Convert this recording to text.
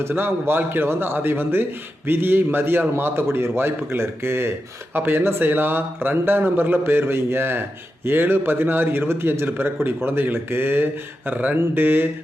அவங்க வாழ்க்கையில் வந்து அதை வந்து விதியை மதியால் மாற்றக்கூடிய ஒரு வாய்ப்புகள் இருக்குது. அப்போ என்ன செய்யலாம்? 2ஆம் நம்பரில் பேர் வைங்க. 7, 16, 25 பிறக்கக்கூடிய குழந்தைகளுக்கு 2,